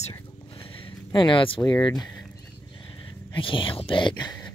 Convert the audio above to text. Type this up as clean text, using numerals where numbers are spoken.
Circle. I know it's weird. I can't help it.